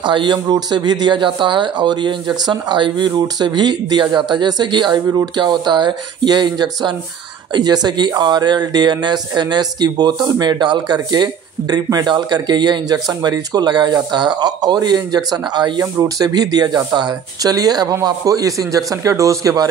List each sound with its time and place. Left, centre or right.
0.0 s speech: right
3.1 s speech: right
5.0 s speech: right
15.8 s speech: right